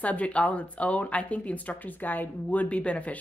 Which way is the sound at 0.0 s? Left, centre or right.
Left.